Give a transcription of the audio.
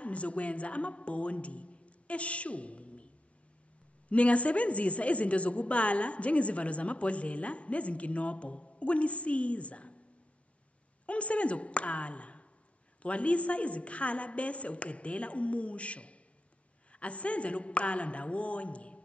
Nizokwenza amabhondi eshumi. Ningasebenzisa izinto zokubala njengezivalo zamabhodlela nezinkinobho ukunisiza. Umsebenzi wokuqala. Gcwalisa izikhala bese uqedela umusho. Asenze lokuqala ndawonye.